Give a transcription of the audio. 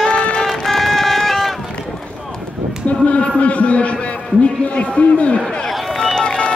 S 15 Švéd Niklas Klingberg.